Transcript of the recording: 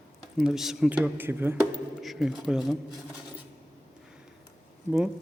Bunda bir sıkıntı yok gibi. Şuraya koyalım. Bu.